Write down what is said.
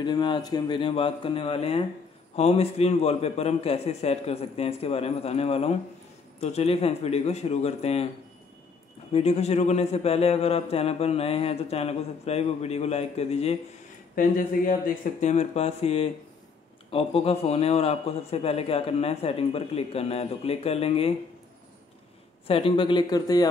Video में आज के हम वीडियो में बात करने वाले हैं home screen wallpaper हम कैसे सेट कर सकते हैं, इसके बारे में बताने वाला हूं। तो चलिए फ्रेंड्स वीडियो को शुरू करते हैं। वीडियो को शुरू करने से पहले अगर आप चैनल पर नए हैं तो चैनल को सब्सक्राइब और वीडियो को लाइक कर दीजिए। फ्रेंड्स जैसे कि आप देख सकते हैं मेरे पास ये ओप्पो का फ़ोन है और आपको सबसे पहले क्या करना है, सेटिंग पर क्लिक करना है। तो क्लिक कर लेंगे। सेटिंग पर क्लिक करते ही।